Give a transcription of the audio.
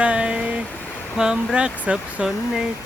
ความรักสับสนใน